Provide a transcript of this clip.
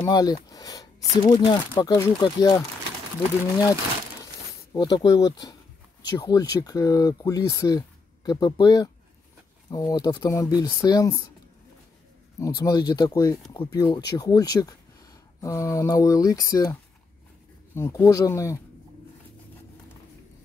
Канале. Сегодня покажу, как я буду менять вот такой вот чехольчик кулисы КПП. Вот автомобиль Sense. Вот смотрите, такой купил чехольчик на OLX, кожаный.